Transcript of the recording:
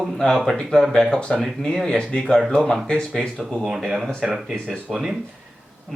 Particular backups అన్నింటినీ SD కార్డులో మనకి స్పేస్ తక్కువగా ఉంటాయి కనుక సెలెక్ట్ చేసేసుకొని.